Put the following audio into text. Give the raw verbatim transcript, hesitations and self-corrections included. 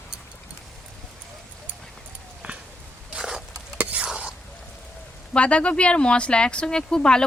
বাঁধাকপি আর মশলা একসঙ্গে খুব ভালো।